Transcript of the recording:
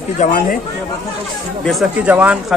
की जवान है, बीएसएफ की जवान।